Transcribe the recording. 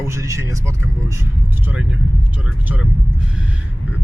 Kałuży dzisiaj nie spotkam, bo już od wczoraj, nie, wczoraj wieczorem.